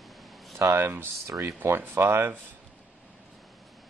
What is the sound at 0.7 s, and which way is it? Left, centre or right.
Speech, right.